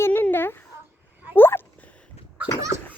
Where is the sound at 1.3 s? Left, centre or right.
Left.